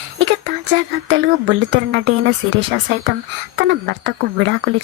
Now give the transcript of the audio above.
ఇక తాజాగా తెలుగు బుల్లితెర నటి అయిన శిరీష సైతం తన భర్తకు విడాకులు.